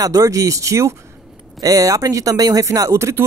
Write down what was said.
De steel. Aprendi também o